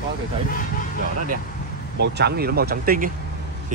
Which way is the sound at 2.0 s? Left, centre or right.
Right.